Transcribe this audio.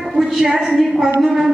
Участник под номером.